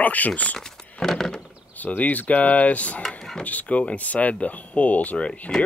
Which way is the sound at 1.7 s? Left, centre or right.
Left.